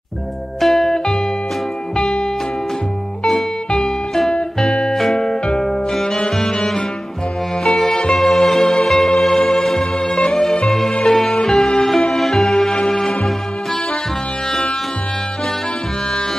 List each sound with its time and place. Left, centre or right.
0.6 s music: centre
0.9 s music: centre
3.3 s music: centre